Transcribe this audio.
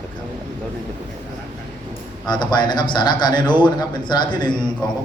ต่อไปนะครับสาระการเรียนรู้นะครับเป็นสาระที่หนึ่งของพระ